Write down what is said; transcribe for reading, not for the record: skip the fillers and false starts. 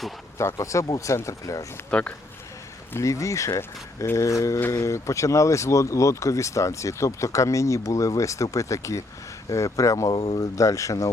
Так, оце був центр пляжу. Так. Лівіше починались лодкові станції, тобто кам'яні були виступи такі прямо далі на